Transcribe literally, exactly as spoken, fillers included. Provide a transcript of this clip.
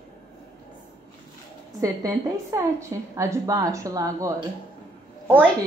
Setenta e sete. A de baixo lá agora. Oito.